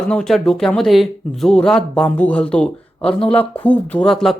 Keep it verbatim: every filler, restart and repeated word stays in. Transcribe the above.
अर्णवच्या डोक्यामध्ये जोरात बांबू घालतो. अर्णवला खूप जोरात लागतो.